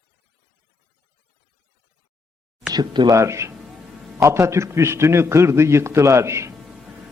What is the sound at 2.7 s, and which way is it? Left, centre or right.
Speech, right.